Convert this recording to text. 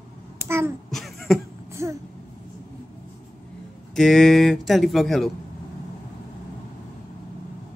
Bum. Give tell the vlog hello.